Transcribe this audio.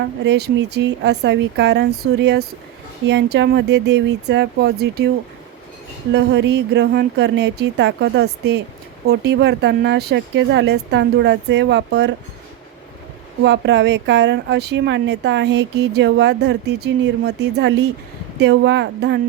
रेशमीची असावी, कारण सूर्य यांच्यामध्ये देवीचा पॉझिटिव्ह लहरी ग्रहण करण्याची ताकद असते. ओटी भरताना शक्य झाल्यास तांदुळाचे वापरावे, कारण अशी मान्यता आहे की जेव्हा धरतीची निर्मिती झाली तेव्हा धान्य.